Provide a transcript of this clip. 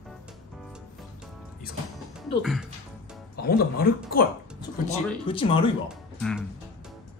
いいですか？どうぞ。あ、ほんとだ、丸っこい。ちょっと丸い。縁丸いわ。うん。